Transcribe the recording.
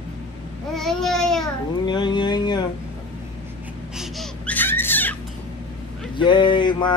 Yay, my.